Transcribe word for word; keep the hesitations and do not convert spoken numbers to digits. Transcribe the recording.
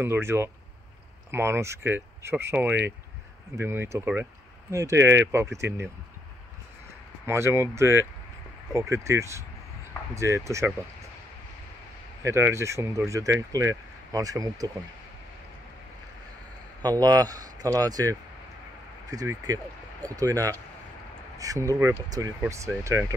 সৌন্দর্য মানুষকে সবসময় বিমোহিত করে, এটাই প্রকৃতির নিয়ম। মাঝে মধ্যে প্রকৃতির যে তুষারপাত, এটার যে সৌন্দর্য দেখলে মানুষকে মুগ্ধ করে। আল্লাহ তাআলা যে পৃথিবীকে কতই না সুন্দর করে তৈরি করছে, এটা একটা।